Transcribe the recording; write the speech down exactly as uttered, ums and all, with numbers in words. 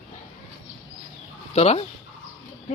তোরা?